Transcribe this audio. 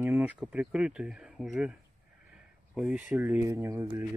Немножко прикрытые, уже повеселее они выглядят.